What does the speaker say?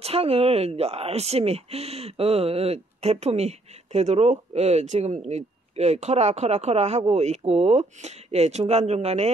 창을 열심히 대품이 되도록 지금 커라 커라 커라 하고 있고, 예, 중간중간에.